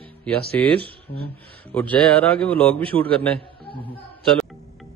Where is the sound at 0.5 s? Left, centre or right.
Centre.